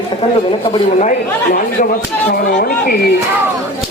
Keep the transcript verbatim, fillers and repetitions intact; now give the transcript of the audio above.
సెకండ్లు వెనుకబడి ఉన్నాయి. నాలుగవ స్థానానికి.